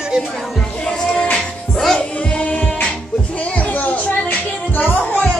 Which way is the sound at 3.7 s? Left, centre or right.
Left.